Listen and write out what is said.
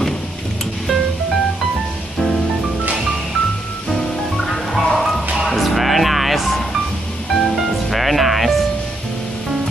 It's very nice. It's very nice.